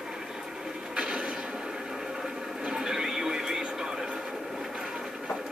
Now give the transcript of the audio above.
Enemy UAV spotted.